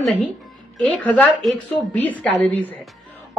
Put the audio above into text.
नहीं, 1120 कैलोरीज है।